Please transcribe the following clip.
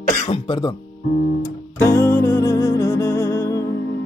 Perdón.